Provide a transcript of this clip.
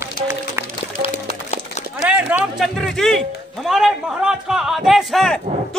अरे रामचंद्र जी, हमारे महाराज का आदेश है।